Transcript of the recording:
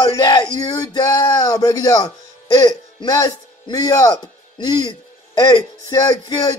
Let you down. Break it down. It messed me up. Need a second.